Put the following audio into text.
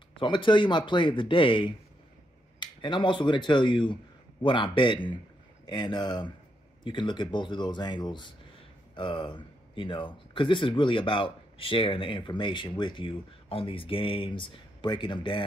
So I'm going to tell you my play of the day, and I'm also going to tell you what I'm betting, and you can look at both of those angles, because this is really about sharing the information with you on these games, breaking them down.